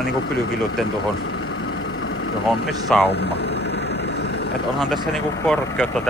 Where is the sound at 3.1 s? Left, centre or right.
Left.